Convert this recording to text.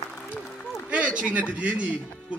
အဲ့အချိန်နဲ့တပြေးညီကို